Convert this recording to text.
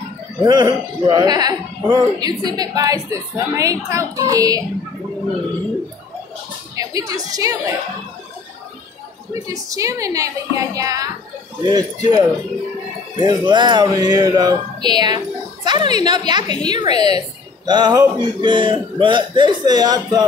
Right. YouTube advice that some ain't taught me yet. Mm-hmm. And we just chilling. We just chilling, ain't we, yeah? Just chilling. It's loud in here, though. Yeah. So I don't even know if y'all can hear us. I hope you can. But they say I talk.